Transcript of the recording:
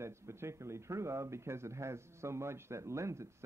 That's particularly true of because it has so much that lends itself.